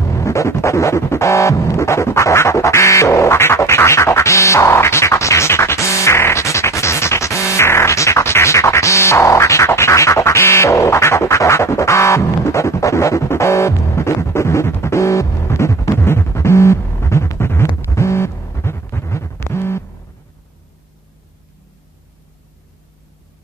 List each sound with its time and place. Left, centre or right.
0.0 s music: left